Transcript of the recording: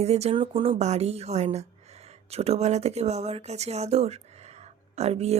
এদের যেন কোনো বাড়িই হয় না। ছোটোবেলা থেকে বাবার কাছে আদর, আর বিয়ে।